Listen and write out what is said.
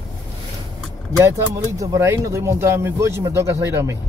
Ya estamos listos para irnos, estoy montado en mi coche y me toca salir a mí.